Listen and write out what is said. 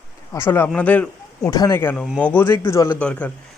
আসলে আপনাদের উঠানে কেন, মগজে একটু জলের দরকার।